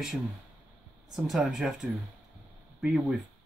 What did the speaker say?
Sometimes you have to be with